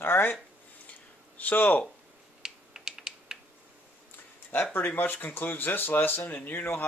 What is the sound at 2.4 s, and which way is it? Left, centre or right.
Typing, centre.